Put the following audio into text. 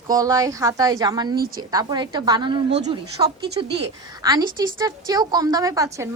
গলায়, হাতায়, জামার নিচে, তারপরে একটা বানানোর মজুরি, সবকিছু দিয়ে আনস্টিচটার চেয়েও কম দামে পাচ্ছেন।